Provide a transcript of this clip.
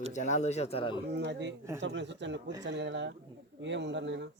జనాలు చూసి వస్తారు వాళ్ళు. అది నేను చూస్తాను కూర్చాను కదా, ఏముండరు నేను.